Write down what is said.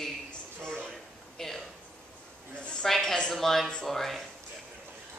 Totally. You know, Frank has the mind for it. Definitely.